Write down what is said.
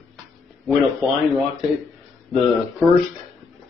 When applying RockTape, the first